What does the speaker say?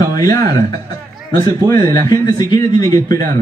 A bailar. No se puede, la gente si quiere tiene que esperar.